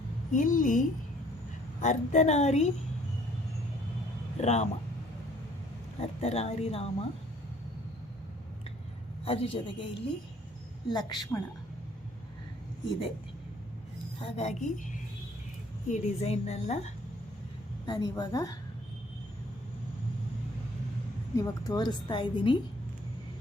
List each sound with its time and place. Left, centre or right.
0.3 s a woman's voice: left
4.4 s a woman's voice: left
6.0 s a woman's voice: left
9.2 s a woman's voice: left
10.8 s a woman's voice: centre
14.2 s a woman's voice: left
15.9 s a woman's voice: left
17.8 s a woman's voice: centre
21.3 s a woman's voice: centre